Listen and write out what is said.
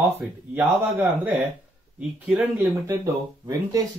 Profit ಯಾವಾಗ ಅಂದ್ರೆ ಈ ಕಿರಣ್ ಲಿಮಿಟೆಡ್ ವೆಂಕಟೇಶ್.